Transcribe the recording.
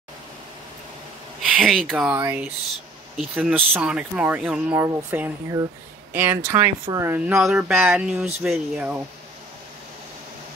Hey guys, Ethan the Sonic Mario and Marvel fan here, and time for another bad news video.